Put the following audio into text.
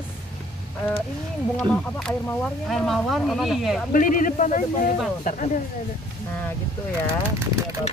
Ini bunga apa air mawarnya? Air mawarnya, iya. Beli di depan aja. Ada. Nah, gitu ya.